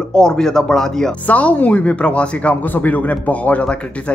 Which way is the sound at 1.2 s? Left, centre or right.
Left.